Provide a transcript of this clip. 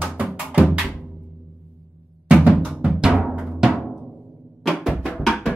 (no speech)